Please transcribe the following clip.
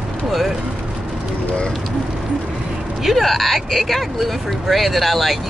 What? You know, it got gluten-free bread that I like.